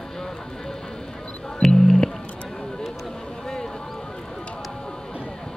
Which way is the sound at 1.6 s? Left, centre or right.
Centre.